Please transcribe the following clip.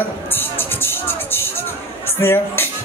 Snare.